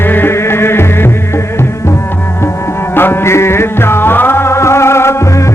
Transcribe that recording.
اگے شاد۔